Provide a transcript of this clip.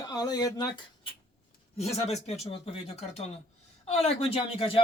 Ale jednak nie zabezpieczył odpowiednio kartonu. Ale jak będzie Amiga działała,